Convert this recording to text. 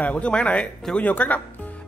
Của chiếc máy này thì có nhiều cách lắm.